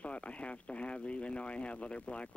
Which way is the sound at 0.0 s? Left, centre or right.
Left.